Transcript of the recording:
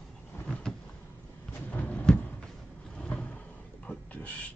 Put this